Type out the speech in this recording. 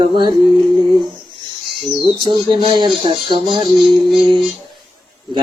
মারিলে, ও চলবে না আর ধাক্কা মারিলে।